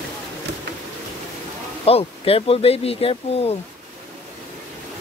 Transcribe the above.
Oh, careful baby, careful.